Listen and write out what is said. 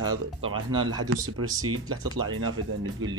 طبعا هنا راح ادوس proceed، راح تطلع لي نافذة انه تقول لي.